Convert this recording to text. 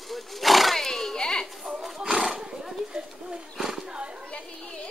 Good boy, yes. Yeah, he is.